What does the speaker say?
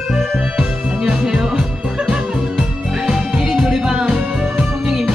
안녕하세요. 1인 노래방 성령입니다.